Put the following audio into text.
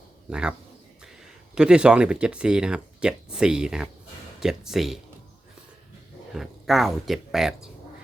นะครับ ชุดที่2นี่เป็น74นะครับ74นะครับ74 978